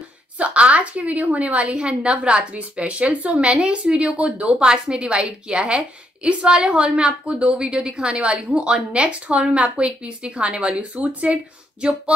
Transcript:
सो आज की वीडियो होने वाली है नवरात्रि स्पेशल। सो मैंने इस वीडियो को दो पार्ट्स में डिवाइड किया है। इस वाले हॉल में आपको दो वीडियो दिखाने वाली हूँ और नेक्स्ट हॉल में मैं आपको एक पीस दिखाने वाली हूँ सूट सेट जो।